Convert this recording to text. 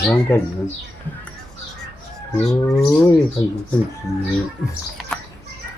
ร้องกันนะ โอ้ย คนขี้